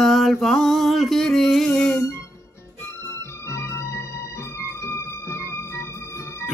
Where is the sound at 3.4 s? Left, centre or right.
Left.